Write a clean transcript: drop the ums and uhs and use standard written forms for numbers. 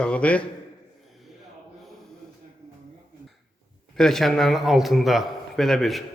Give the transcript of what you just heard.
Otağıdır. Pilləkənlərin altında belə bir